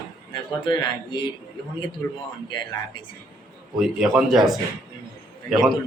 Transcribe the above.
না, কত না, এখন কে তুলবো, এখন কে লাখ আইছে। ওই এখন যে আছে। এখন।